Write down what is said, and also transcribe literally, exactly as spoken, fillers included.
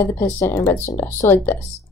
the piston and redstone dust. So like this.